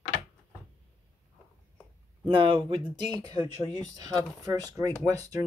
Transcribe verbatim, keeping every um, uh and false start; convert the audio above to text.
Now, with the D coach, I used to have a First Great Western.